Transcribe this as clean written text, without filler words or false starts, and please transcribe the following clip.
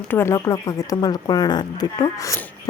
12 ಓ clock ಆಗಿತ್ತು, ಮಲ್ಕೊಳ್ಳೋಣ ಅಂದ್ಬಿಟ್ಟು.